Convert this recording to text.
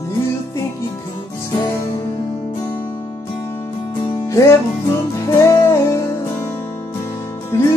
You think you can tell heaven from hell, blue.